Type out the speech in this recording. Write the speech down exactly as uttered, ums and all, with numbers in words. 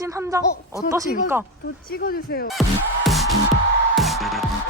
한 장 어, 어떠십니까? 저 찍어주세요.